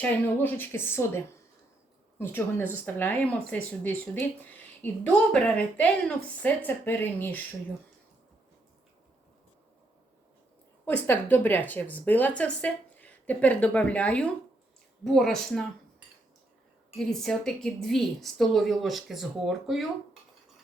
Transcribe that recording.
Чайної ложечки соди. Нічого не заставляємо, все сюди-сюди. І добре, ретельно все це перемішую. Ось так добряче взбила це все. Тепер додаю борошна. Дивіться, отакі 2 столові ложки з горкою.